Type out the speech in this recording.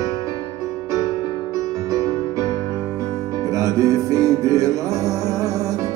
Pra defendê-la.